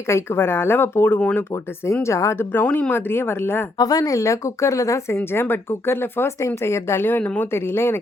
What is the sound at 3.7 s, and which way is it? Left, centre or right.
Speech, left.